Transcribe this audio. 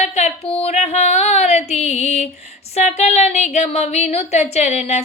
కర్పూరహారతి సకల నిగమ వినుత చరణ.